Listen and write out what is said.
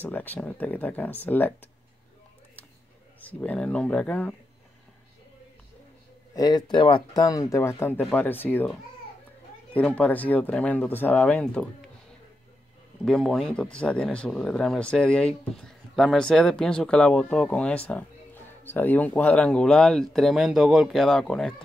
Selection, este que está acá, Select. Si ven el nombre acá. Este bastante, bastante parecido. Tiene un parecido tremendo, tú sabes, a Vento. Bien bonito, tú sabes, tiene su letra de Mercedes ahí. La Mercedes pienso que la botó con esa. O sea, dio un cuadrangular, tremendo gol que ha dado con esta.